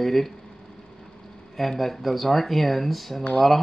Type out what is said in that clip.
And that those aren't N's, and a lot of